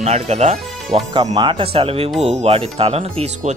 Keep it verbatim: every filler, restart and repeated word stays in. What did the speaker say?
ఉన్నాడు కదా, ఒక్క మాట సెలవివ్వు, వాడి తలను తీసుకువచ్చి.